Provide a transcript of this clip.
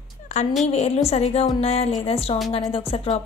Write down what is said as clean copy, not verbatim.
అన్ని వేర్లు సరిగా ఉన్నాయా లేదా స్ట్రాంగ్ అనేది ఒకసారి ప్రాపర్.